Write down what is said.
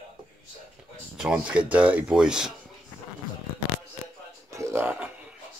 Time to get dirty, boys. Look at that.